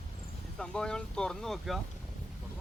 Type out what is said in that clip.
ഈ സംഭവം നമ്മൾ തുറന്നു നോക്കുക.